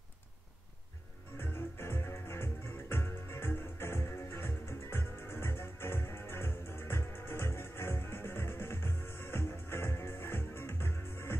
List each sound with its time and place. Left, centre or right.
1.4 s music: left